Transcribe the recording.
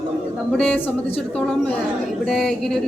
നമ്മുടെ സംബന്ധിച്ചിടത്തോളം ഇവിടെ ഇങ്ങനെ ഒരു